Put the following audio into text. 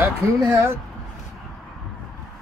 Raccoon hat.